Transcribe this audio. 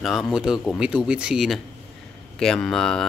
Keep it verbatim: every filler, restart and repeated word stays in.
Đó, motor của Mitsubishi này, kèm.